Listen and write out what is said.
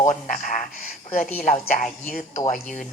นนะคะ เพื่อที่เราจะยืดตัวยืน